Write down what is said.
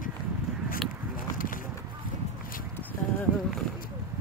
So.